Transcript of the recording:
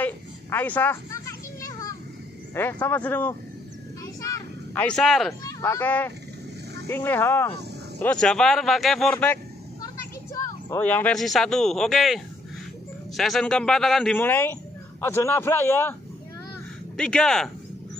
Aisyah. Pakai King Lehong. Siapa jenengmu? Aisar. Aisar pakai King Lehong. Terus Jafar pakai Vortex. Vortex hijau. Oh, yang versi 1. Oke. Season keempat akan dimulai. Ojo nabrak ya. 3.